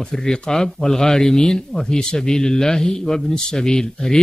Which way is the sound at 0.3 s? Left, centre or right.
Centre.